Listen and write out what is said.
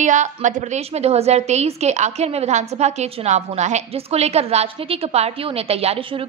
मध्य प्रदेश में 2023 के आखिर में विधानसभा के चुनाव होना है, जिसको लेकर राजनीतिक पार्टियों ने तैयारी शुरू।